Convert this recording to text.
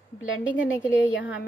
Blending करने के लिए यहाँ।